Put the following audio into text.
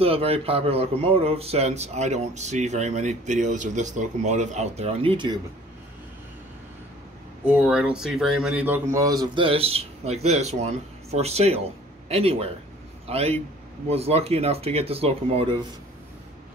A very popular locomotive, since I don't see very many videos of this locomotive out there on YouTube. Or I don't see very many locomotives of this, like this one, for sale anywhere. I was lucky enough to get this locomotive.